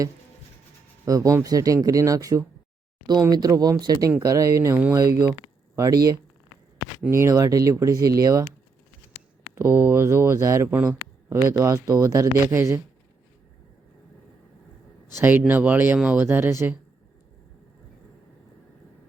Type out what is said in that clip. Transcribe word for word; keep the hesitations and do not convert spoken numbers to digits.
હવે pump setting કરી નાખશું. તો મિત્રો, પંપ સેટિંગ કરાવીને હું આવી ગયો વાડીએ. નીણ વાઢેલી પડી છે લેવા. તો જુઓ, જાહેર પણ હવે તો આજ તો વધારે દેખાય છે, સાઈડના પાળિયામાં વધારે છે.